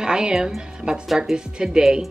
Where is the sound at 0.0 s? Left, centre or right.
Centre.